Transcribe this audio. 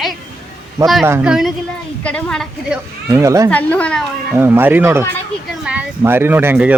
ಮತ್ತು ನಾ ಕಣ್ಣುಗಿಲ್ಲ ಈ ಕಡೆ ಮಾಡಾಕಿದೆವು. ಹಿಂಗಲ್ಲ? ಸಣ್ಣ. ಹಾಂ, ಮಾರಿ ನೋಡು. ಮಾಡಾಕಿ ಈ ಕಡೆ ಮ್ಯಾಲ. ಮಾರಿ ನೋಡಿ ಹೆಂಗಾಗ್ಯದ.